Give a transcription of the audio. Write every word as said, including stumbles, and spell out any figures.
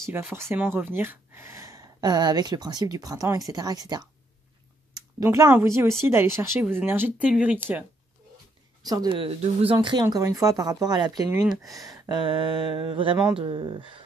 Qui va forcément revenir euh, avec le principe du printemps, et cetera, et cetera. Donc là, on vous dit aussi d'aller chercher vos énergies telluriques, histoire de, de vous ancrer encore une fois par rapport à la pleine lune, euh, vraiment de...